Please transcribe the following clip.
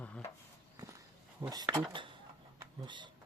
Ага. Ось тут. Ось.